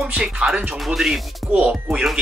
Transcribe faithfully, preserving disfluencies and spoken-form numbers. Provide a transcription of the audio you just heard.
조금씩 다른 정보들이 있고 없고 이런 게.